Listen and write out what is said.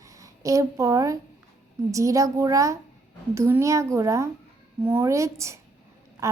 এরপর জিরা গুঁড়া, ধনিয়া গুঁড়া, মরিচ।